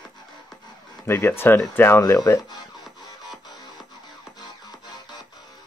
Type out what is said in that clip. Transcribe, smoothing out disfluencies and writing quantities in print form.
Maybe I turn it down a little bit.